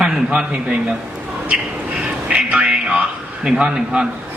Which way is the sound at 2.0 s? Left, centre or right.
Right.